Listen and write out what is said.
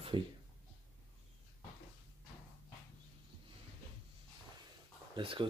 Free. Let's go.